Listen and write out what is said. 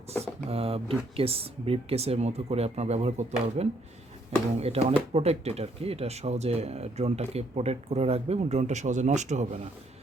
ব্রিফকেসের মতো করে আপনারা ব্যবহার করতে পারবেন এবং এটা অনেক প্রোটেক্টেড আর কি। এটা সহজে ড্রোনটাকে প্রোটেক্ট করে রাখবে এবং ড্রোনটা সহজে নষ্ট হবে না।